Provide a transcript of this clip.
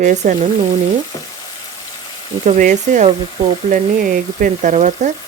వేసాను నూనె. ఇంకా వేసి అవి పోపులన్నీ వేగిపోయిన తర్వాత.